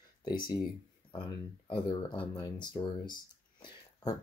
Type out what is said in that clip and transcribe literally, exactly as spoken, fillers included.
they see on other online stores aren't.